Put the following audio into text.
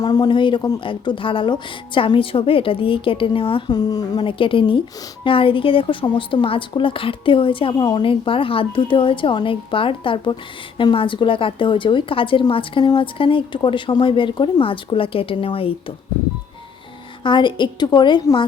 আমার মনে হয় এরকম একটু ধারালো চামিচ হবে, এটা দিয়েই কেটে নেওয়া, মানে কেটে নিই। আর এদিকে দেখো সমস্ত মাছগুলো কাটতে হয়েছে আমার, অনেকবার হাত ধুতে হয়েছে, অনেকবার তারপর মাছগুলো কাটতে হয়েছে। ওই কাজের মাঝখানে মাঝখানে একটু করে সময় বের করে মাছগুলো কেটে নেওয়া, এই তো। আর একটু করে মাছ।